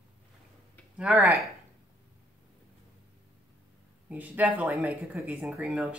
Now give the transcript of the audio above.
All right. You should definitely make a cookies and cream milkshake.